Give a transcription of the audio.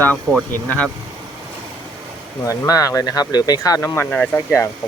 ตามโขดหินนะครับ เหมือนมากเลยนะครับ หรือเป็นคราบน้ำมันอะไรสักอย่างผม